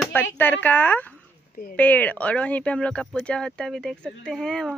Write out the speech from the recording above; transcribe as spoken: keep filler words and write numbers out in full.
पत्थर का पेड़ और वहीं पे हम लोग का पूजा होता है, अभी देख सकते हैं।